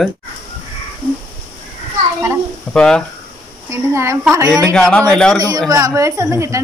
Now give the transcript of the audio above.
അപ്പൊ വീണ്ടും കാണാം എല്ലാവർക്കും. വേർഡ്സ് ഒന്നും കിട്ടണ്ട.